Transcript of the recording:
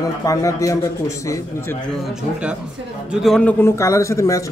পান্নার দিয়ে আমরা করছি নিচের ঝুলটা, যদি অন্য কোনো কালারের সাথে ম্যাচ।